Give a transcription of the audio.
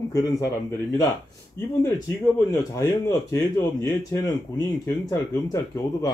그런 사람들입니다. 이분들 직업은요, 자영업, 제조업, 예체능, 군인, 경찰, 검찰, 교도관.